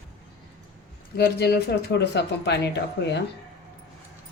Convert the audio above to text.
गरजेनुसार थोडंसं आपण पाणी टाकूया.